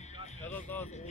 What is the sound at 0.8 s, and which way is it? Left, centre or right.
Speech, centre.